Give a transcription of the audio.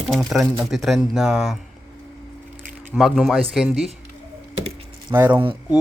Itong trend, nagtitrend na Magnum Ice Candy. Mayroong.